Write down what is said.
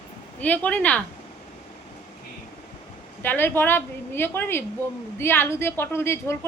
ইয়ে করি না, ডালের বড়া ইয়ে করবি, দিয়ে আলু দিয়ে পটল দিয়ে ঝোল।